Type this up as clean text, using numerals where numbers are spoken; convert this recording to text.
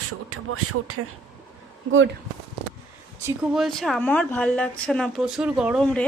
উঠে বস, উঠে। গুড। চিকু বলছে আমার ভাল লাগছে না, প্রচুর গরম রে।